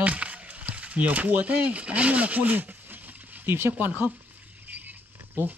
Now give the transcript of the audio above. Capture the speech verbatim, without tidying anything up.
Nhiều cua thế, bao nhiêu là cua liền. Tìm xem còn không. Ô.